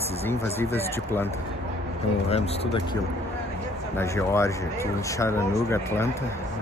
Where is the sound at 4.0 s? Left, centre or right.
Centre.